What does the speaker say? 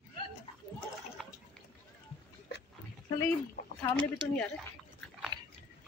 चलिए सामने भी तो नहीं आ रहे।